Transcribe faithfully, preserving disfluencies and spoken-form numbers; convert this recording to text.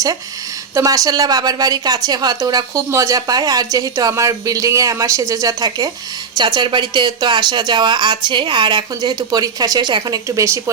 তো মাশাল্লাহ বাবার বাড়ি কাছে হয়তো ওরা খুব মজা পায়। আর যেহেতু আমার বিল্ডিংয়ে আমার সেজোজা থাকে, চাচার বাড়িতে তো আসা যাওয়া আছে। আর এখন যেহেতু পরীক্ষা শেষ, এখন একটু বেশি।